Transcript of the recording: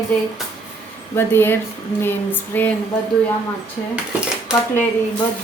જાય. બધી હેરની સ્પ્રે ને બધું આમાં જ છે, કટલેરી.